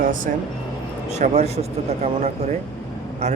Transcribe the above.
আছেন। সবার সুস্থতা কামনা করে। আর।